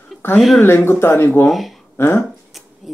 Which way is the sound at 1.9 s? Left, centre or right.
Left.